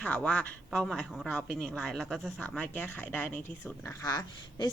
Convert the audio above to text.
ค่ะว่าเป้าหมายของเราเป็นอย่างไร แล้วก็จะสามารถแก้ไขได้ในที่สุดนะคะใน